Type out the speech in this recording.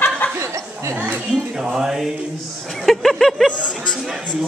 Oh, you guys.